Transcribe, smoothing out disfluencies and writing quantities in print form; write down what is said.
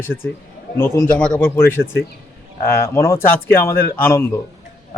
এসেছি, নতুন জামা কাপড় পরে এসেছি। মনে হচ্ছে আজকে আমাদের আনন্দ।